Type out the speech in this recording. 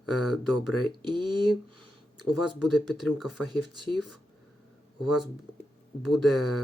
Добре. І у вас буде підтримка фахівців, у вас буде.